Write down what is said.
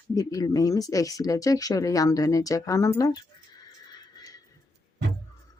Bir ilmeğimiz eksilecek. Şöyle yan dönecek hanımlar.